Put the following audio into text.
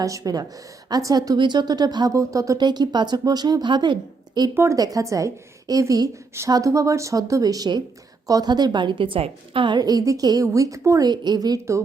আসবে না। আচ্ছা, তুমি যতটা ভাবো ততটাই কি পাচক মশাইও ভাবেন? এরপর দেখা যায় এভি সাধু বাবার ছদ্মবেশে কথাদের বাড়িতে যায়, আর এইদিকে উইক পরে এভির তো